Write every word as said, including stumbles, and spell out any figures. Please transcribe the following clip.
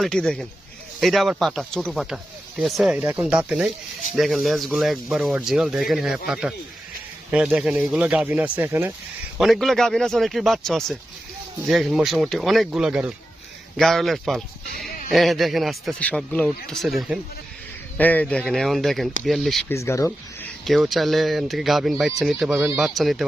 Quality দেখেন, এটা আবার পাটা, ছোট পাটা, ঠিক আছে? এটা এখন দাঁতে নেই। দেখেন লেজগুলো একবার অরিজিনাল দেখেন। হ্যাঁ পাটা, হ্যাঁ দেখেন এইগুলো গাভিন আছে, এখানে অনেকগুলো গাভিন আছে, অনেকটি বাচ্চা আছে। দেখেন মোটামুটি অনেকগুলো গারল, গারলের পাল। হ্যাঁ দেখেন আস্তে আস্তে সবগুলো উঠতেছে দেখেন। এই দেখেন এখন দেখেন বিয়াল্লিশ পিস গারল। কেউ চাইলে এখান থেকে গাভিন বাচ্চা নিতে পারবেন, বাচ্চা নিতে।